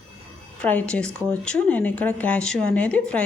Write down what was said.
Fry చేసుకోవచ్చు. నేను ఇక్కడ క్యాష్యూ అనేది ఫ్రై.